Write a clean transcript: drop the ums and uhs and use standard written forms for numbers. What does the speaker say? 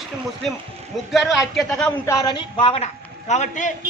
ముస్లిం ముగ్గురు ఐక్యతగా ఉంటారని భావన. కాబట్టి.